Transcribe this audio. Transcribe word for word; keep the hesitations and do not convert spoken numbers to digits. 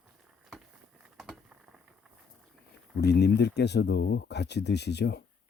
우리 님들께서도 같이 드시죠.